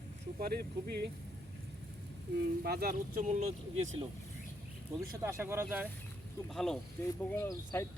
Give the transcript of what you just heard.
সুপারির খুবই বাজার উচ্চ মূল্য গিয়েছিল। ভবিষ্যতে আশা করা যায় খুব ভালো। এই সাইডটা।